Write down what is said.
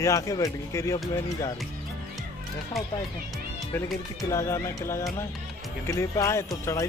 ये आके बैठ गई, कह रही अब मैं नहीं जा रही। ऐसा होता है क्या? पहले कह रही थी किला जाना है, किला जाना है, किले पे आए तो चढ़ाई।